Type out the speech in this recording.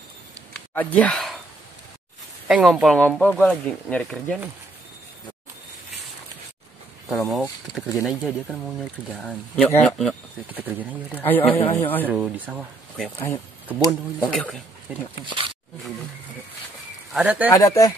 Aja. Ngompol-ngompol, gue lagi nyari kerja nih. Kalau mau kita kerjain aja, dia kan mau nyari kerjaan. Yuk, yuk, yuk. Kita kerjain aja udah. Ayo, ayo, ayo, ayo. Suruh di sawah. Oke, oke. Ayo. Kebun. Oke, oke. Jadi, Ada teh. Ada teh.